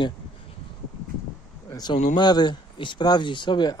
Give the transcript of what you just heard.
Są numery i sprawdzić sobie.